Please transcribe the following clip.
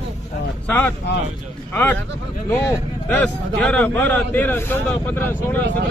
7 8 9 10 11 12 13 14 15 16 17।